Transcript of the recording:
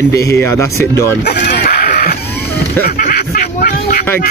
End it here. That's it done. Thank